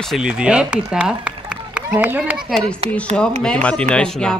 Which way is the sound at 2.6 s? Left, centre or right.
Centre.